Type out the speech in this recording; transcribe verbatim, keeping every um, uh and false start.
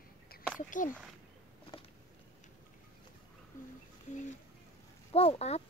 Kita masukin. Wow, apa?